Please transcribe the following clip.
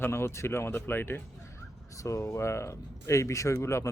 হচ্ছিল আমাদের ফ্লাইটে। সো এই বিষয়গুলো আপনাদের।